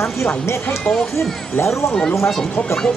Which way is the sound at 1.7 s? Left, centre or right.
Centre.